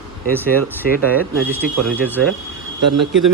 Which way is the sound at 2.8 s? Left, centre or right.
Right.